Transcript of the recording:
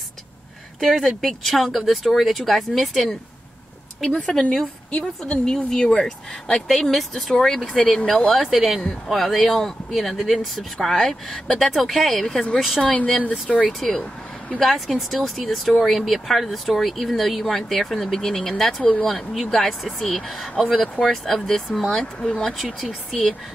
There's a big chunk of the story that you guys missed, and even for the new viewers, like, they missed the story because they didn't know us, they didn't, or they don't, you know, they didn't subscribe. But that's okay, because we're showing them the story too. You guys can still see the story and be a part of the story even though you weren't there from the beginning. And that's what we want you guys to see over the course of this month. We want you to see